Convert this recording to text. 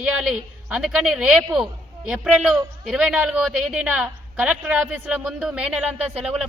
చేయాలి. అందుకని రేపు ఏప్రిల్ 24వ తేదీన కలెక్టర్ ఆఫీసుల ముందు మే నెలంతా సెలవుల.